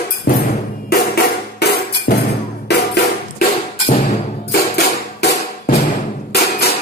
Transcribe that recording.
(no speech)